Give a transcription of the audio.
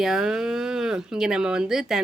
இங்கே நம்ம வந்து.